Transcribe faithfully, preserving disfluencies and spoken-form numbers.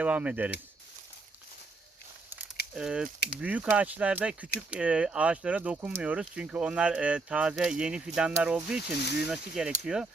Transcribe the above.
Devam ederiz. Ee, büyük ağaçlarda küçük e, ağaçlara dokunmuyoruz. Çünkü onlar e, taze yeni fidanlar olduğu için büyümesi gerekiyor.